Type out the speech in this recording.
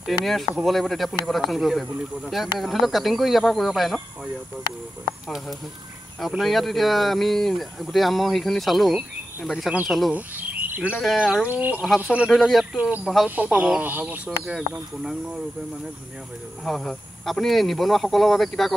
10 years হ'ব লাগিব, তেতিয়া পুলি প্ৰডাকশ্যন কৰিব পাৰিব। পুলি প্ৰডাকশ্যন। ধৰি লওক কাটিং কৰি ইয়াৰ পৰা কৰিব পাৰে ন? অঁ, ইয়াৰ পৰা কৰিব পাৰে। হয়। আপোনাৰ ইয়াত এতিয়া আমি গোটেই আমৰ সেইখিনি চালোঁ, বাগিচাখন চালোঁ। ধৰি লওক আৰু অহা বছৰলৈ ধৰি লওক ইয়াততো ভাল ফল পাব। অহা বছৰকে একদম পূৰ্ণাংগ ৰূপে মানে ধুনীয়া হৈ যাব। হয়। আপুনি নিবনুৱাসকলৰ বাবে কিবা?